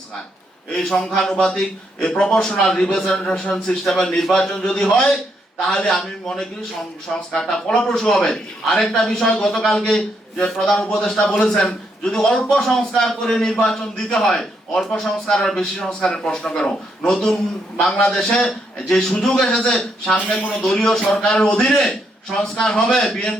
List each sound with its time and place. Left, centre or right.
0.8 s a man's voice: centre
21.3 s a man's voice: left
21.8 s a man's voice: centre